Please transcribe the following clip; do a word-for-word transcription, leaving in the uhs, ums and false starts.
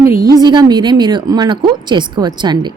మీరు ఈజీగా మీరే మీరు మనకు చేసుకోవచ్చు అండి.